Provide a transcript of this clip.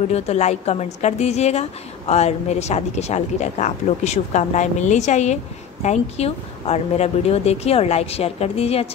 Video तो like comments कर दीजिएगा और मेरे शादी के सालगिरह का आप लोगों की शुभकामनाएं मिलनी चाहिए। Thank you. और मेरा वीडियो देखिए और लाइक शेयर कर दीजिए। अच्छा।